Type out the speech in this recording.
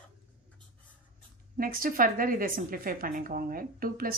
Next further இதை simplify பண்ணிக்கோங்க. 2 plus.